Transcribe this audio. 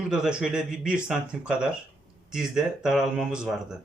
Burada da şöyle bir 1 santim kadar dizde daralmamız vardı.